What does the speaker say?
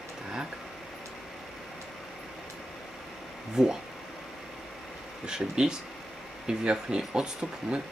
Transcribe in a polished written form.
Так. Во! Зашибись. И верхний отступ мы